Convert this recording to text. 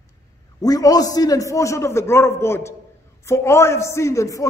We all sin and fall short of the glory of God. For all have sinned and fall.